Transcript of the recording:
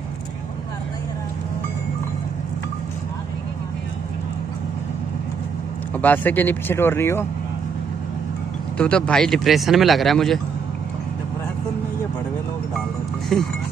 और बात से क्या नहीं पीछे टोर रही हो तू? तो भाई डिप्रेशन में लग रहा है मुझे। डिप्रेशन में ये बड़वे लोग डाल देते हैं।